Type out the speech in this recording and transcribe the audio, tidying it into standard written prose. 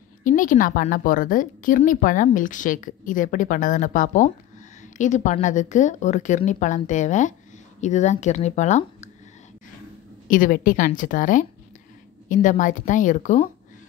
இன்றைக்கி நான் பண்ண போகிறது கிர்னி பழம் மில்க் ஷேக். இது எப்படி பண்ணதுன்னு பார்ப்போம். இது பண்ணதுக்கு ஒரு கிர்னி பழம் தேவை. இதுதான் கிர்னி பழம். இது வெட்டி காணிச்சு தரேன். இந்த மாதிரி தான் இருக்கும்.